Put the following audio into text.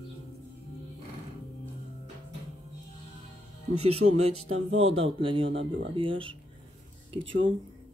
Musisz umyć, tam woda utleniona była, wiesz, Kiciu.